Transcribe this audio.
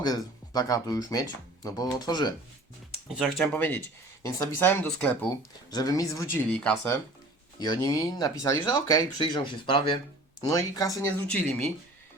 Plakatu już mieć, no bo otworzyłem. I co ja chciałem powiedzieć? Więc napisałem do sklepu, żeby mi zwrócili kasę. I oni mi napisali, że okej, przyjrzą się sprawie. No i kasy nie zwrócili mi.